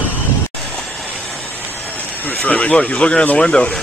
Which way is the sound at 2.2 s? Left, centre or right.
Left.